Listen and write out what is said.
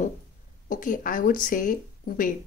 Okay, I would say wait.